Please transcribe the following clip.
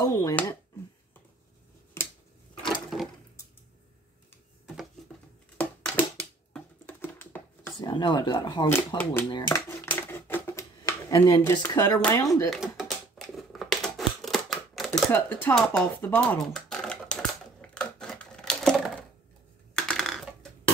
Hole in it. See, I know I got a hole in there. And then just cut around it to cut the top off the bottle.